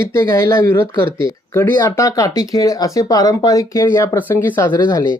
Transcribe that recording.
साहित्य घ्यायला विरोध करते. कडी आटा, काठी खेळ असे पारंपरिक खेळ या प्रसंगी साजरे झाले.